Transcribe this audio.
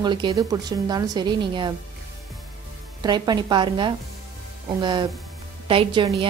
உங்களுக்கு எது பிடிச்சிருந்தாலும் சரி, நீங்கள் ட்ரை பண்ணி பாருங்கள். உங்கள் டயட் ஜேர்னியை.